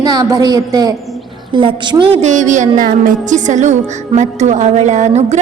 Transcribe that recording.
ಬರೆಯುತ್ತೆ. ಲಕ್ಷ್ಮೀ ದೇವಿಯನ್ನ ಮೆಚ್ಚಿಸಲು ಮತ್ತು ಅವಳ ಅನುಗ್ರಹ.